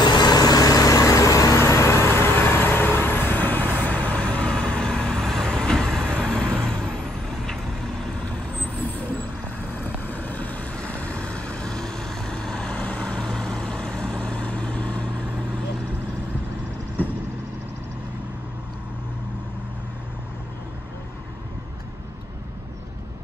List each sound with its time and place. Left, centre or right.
0.0 s vehicle: left; by 7.5 s centre
10.0 s vehicle: left